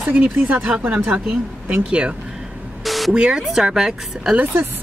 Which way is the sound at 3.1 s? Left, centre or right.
Centre.